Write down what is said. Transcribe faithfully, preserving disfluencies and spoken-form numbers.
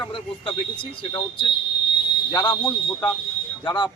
আমাদের প্রস্তাব রেখেছি, সেটা হচ্ছে যারা মূল হোতা, যারা।